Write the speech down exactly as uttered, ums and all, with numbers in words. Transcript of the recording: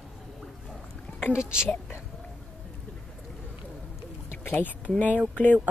And a chip. You place the nail glue.